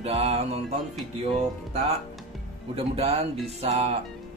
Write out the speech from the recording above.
Udah nonton video kita, mudah-mudahan bisa.